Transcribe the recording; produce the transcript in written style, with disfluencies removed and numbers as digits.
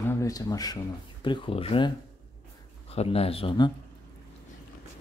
Останавливайте машину. Прихожая, входная зона.